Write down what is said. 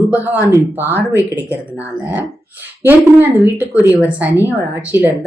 பகவானின் பார்வை கிடைக்கிறதுனால ஏற்கனவே அந்த வீட்டுக்குரியவர் சனி, அவர் ஆட்சியில இருந்து.